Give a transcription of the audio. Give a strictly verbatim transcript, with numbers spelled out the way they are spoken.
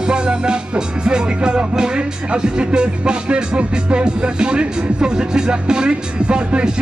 Wala na to wielkie kalambury, a życie to jest spacer, bo gdy to dla góry. Są rzeczy, dla których warto jeść.